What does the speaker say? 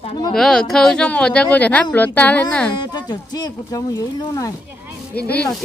Rồi khâu xong rồi cho cô chẳng hát lúa ta lên nè. Cho chị cô cho một dưới luôn này.